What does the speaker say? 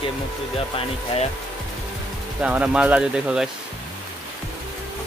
के मुख धोया, पानी खाया। तो हमारा माल दाजू देखो गाइस।